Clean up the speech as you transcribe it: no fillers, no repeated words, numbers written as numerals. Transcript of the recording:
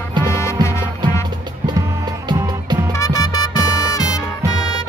(no speech)